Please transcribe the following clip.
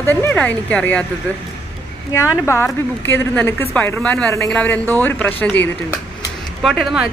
അതന്നെയാ എനിക്കറിയാത്തത്. ഞാൻ Barbie book ചെയ്തിട്ട് നിനക്ക് സ്പൈഡർമാൻ വരണമെങ്കിൽ അവരെന്തോ ഒരു പ്രശ്നം ചെയ്തിട്ടുണ്ട്. പോട്ടെ, അത്.